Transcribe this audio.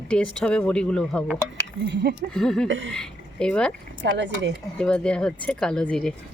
Test হবে বড়িগুলো ভাবো। এবার কালো জিরে। এবার দেওয়া হচ্ছে কালো জিরে।